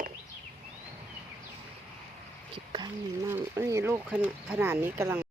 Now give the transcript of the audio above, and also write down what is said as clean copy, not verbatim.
เก็บข้างนี้มั่งเอ้ยลูกขนาดนี้กำลัง